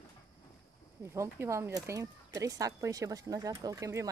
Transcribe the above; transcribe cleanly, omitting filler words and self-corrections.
E vamos que vamos, já tenho 3 sacos para encher, mas que nós já coloquemos demais.